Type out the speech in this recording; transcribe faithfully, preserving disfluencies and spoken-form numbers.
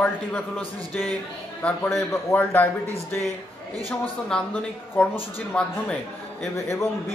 World tuberculosis day, তারপরে world diabetes day, এই সমস্ত নান্দনিক কর্মসূচির মাধ্যমে এবং।